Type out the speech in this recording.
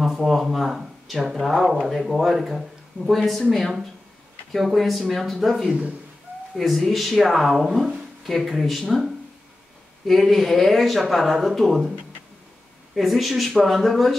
Uma forma teatral, alegórica, um conhecimento, que é o conhecimento da vida. Existe a alma, que é Krishna, ele rege a parada toda. Existem os Pandavas.